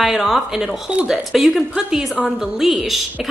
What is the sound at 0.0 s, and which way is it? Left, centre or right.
A woman's voice, centre.